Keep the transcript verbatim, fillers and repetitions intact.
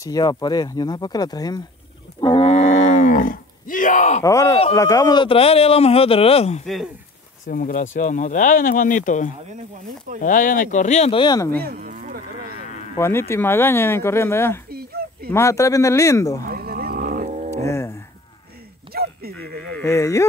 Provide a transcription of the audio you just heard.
Sí, ya va a parir. Yo no sé para qué la trajimos. Ahora la acabamos de traer y ya la vamos a llevar de regreso. Sí. Sí, muy gracioso nosotros. Ah, viene Juanito. Ah, viene Juanito. Ah, viene corriendo, viene. Juanito y Magaña vienen corriendo ya. Más atrás viene el lindo. Eh. Yupi, eh,